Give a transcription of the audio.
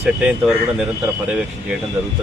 Set అయ్యేంత వరకు కూడా నిరంతర పర్యవేక్షణ చేయడం జరుగుతుంది.